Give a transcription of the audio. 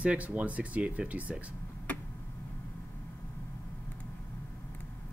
168.56.